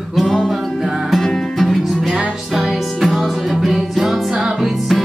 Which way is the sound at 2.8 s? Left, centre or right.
Centre.